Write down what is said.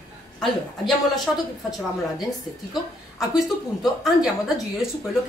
Allora, abbiamo lasciato che facevamo l'anestetico, a questo punto andiamo ad agire su quello che